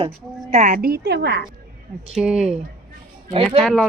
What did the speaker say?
ต๋าดีแต่ว่า โอเค เดี๋ยวนะคะ รอ